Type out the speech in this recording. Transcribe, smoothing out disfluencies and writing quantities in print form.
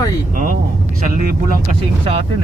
Oo, 1,000 lang kasi sa atin.